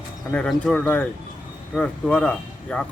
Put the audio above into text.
અને રણછોડરાય ટ્રસ્ટ દ્વારા એ આખો.